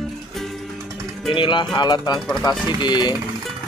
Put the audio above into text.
Inilah alat transportasi di